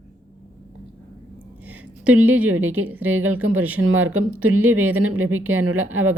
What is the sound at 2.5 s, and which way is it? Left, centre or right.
Speech, right.